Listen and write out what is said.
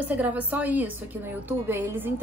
Você grava só isso aqui no YouTube, aí eles entendem.